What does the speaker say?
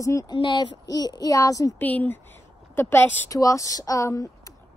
He hasn't been the best to us.